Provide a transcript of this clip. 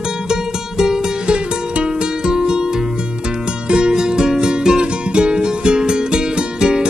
(no speech)